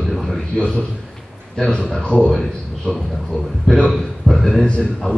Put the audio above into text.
Temas religiosos ya no son tan jóvenes, no somos tan jóvenes, pero pertenecen a